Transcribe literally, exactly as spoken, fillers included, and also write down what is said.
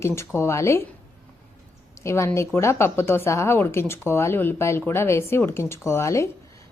ఉడికించుకోవాలి. ఇవన్నీ కూడా పప్పుతో సహా ఉడికించుకోవాలి. ఉల్లిపాయలు కూడా వేసి ఉడికించుకోవాలి.